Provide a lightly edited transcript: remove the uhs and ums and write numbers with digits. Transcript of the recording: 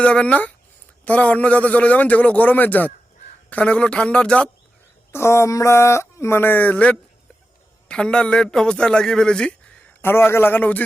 যাবেন না, তারা অন্য জাতে চলে যাবেন যেগুলো গরমের জাত, কারণ এগুলো ঠান্ডার জাত। তাও আমরা মানে ঠান্ডার লেট অবস্থায় লাগিয়ে ফেলেছি, আরও আগে লাগানো উচিত।